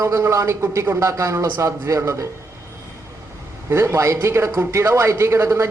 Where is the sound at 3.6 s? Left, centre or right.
Right.